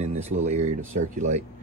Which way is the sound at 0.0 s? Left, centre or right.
Centre.